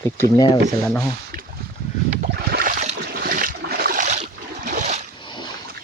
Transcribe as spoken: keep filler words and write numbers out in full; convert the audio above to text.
ไปกินแน่ไปซั่นละเนาะ.